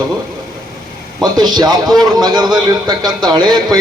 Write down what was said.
ಮತ್ತು ಶಾಪೂರ್ ನಗರದಲ್ಲಿರ್ತಕ್ಕಂಥ ಹಳೇ.